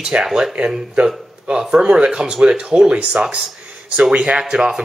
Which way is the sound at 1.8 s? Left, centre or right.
Right.